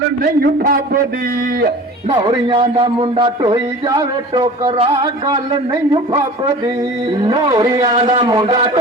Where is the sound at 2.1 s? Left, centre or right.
Right.